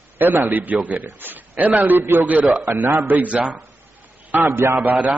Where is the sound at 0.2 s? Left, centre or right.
Right.